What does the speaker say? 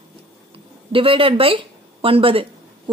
Divided by 9.